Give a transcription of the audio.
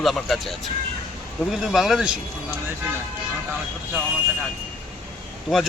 আমার কাছে আছে। রফিকুল, তুমি বাংলাদেশি? বাংলাদেশি নয়, আমার কাগজপত্র সব আমার কাছে আছে। তোমার।